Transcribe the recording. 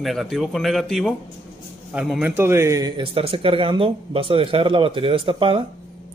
Negativo con negativo. Al momento de estarse cargando, vas a dejar la batería destapada.